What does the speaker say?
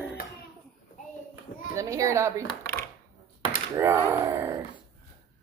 Let me hear it, Aubrey. Roar.